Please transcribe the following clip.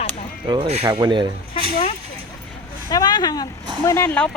โอ้ยคักบ่เนี่ย คักบ่แต่ว่าหังมื้อนั้นเรา